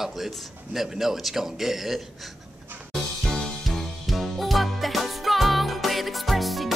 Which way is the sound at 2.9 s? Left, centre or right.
Centre.